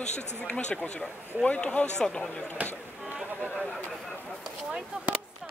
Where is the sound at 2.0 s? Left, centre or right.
Centre.